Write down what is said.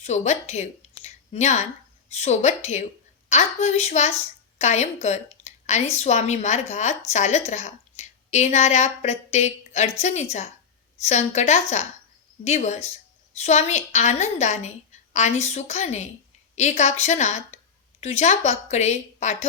सोबत ठेव, ज्ञान सोबत ठेव, आत्मविश्वास कायम कर आणि स्वामी मार्गात चालत राहा. येणाऱ्या प्रत्येक अडचणीचा, संकटाचा दिवस स्वामी आनंदाने आणि सुखाने एका क्षणात तुझ्याकडे पाठव.